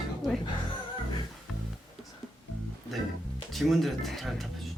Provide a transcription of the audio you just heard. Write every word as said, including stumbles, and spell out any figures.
네. 네, 질문들에 잘 답해.